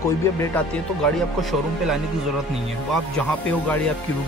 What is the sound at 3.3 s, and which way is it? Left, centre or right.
Speech, centre.